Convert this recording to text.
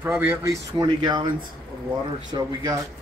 Probably at least 20 gallons of water. So we got